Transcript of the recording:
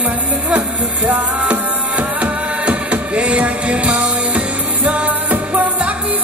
มันเป็นวันสุดท้าย แค่อยากจะเมาให้ลืมเธอความรักที่